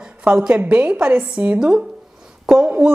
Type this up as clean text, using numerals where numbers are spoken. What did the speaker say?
Falo que é bem parecido com o